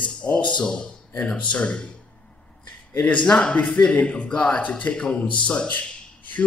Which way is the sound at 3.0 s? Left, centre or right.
Left.